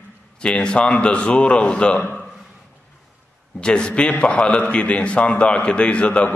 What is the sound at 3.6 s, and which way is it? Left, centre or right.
A man's voice, centre.